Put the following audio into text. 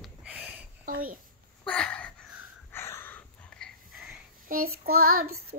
Oh yeah. There's gloves.